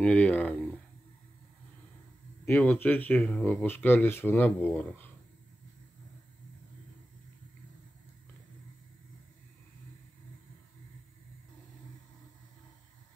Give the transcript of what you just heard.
Нереально. И вот эти выпускались в наборах.